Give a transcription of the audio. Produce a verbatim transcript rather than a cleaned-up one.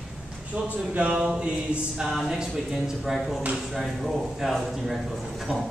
Short-term goal is uh, next weekend to break all the Australian raw powerlifting records at the comp.